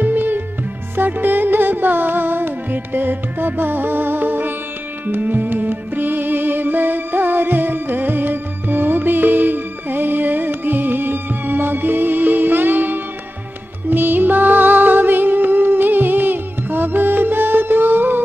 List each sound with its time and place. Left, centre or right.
0.0 s music: right